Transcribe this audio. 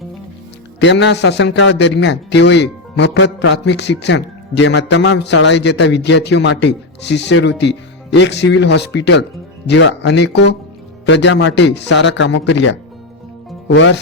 તેમના શાસનકાળ દરમિયાન તેઓએ મફત પ્રાથમિક શિક્ષણ, જેમાં તમામ શાળાએ જતા વિદ્યાર્થીઓ માટે શિષ્યવૃત્તિ, એક સિવિલ હોસ્પિટલ જેવા અનેકો પ્રજા માટે સારા કામો કર્યા. વર્ષ.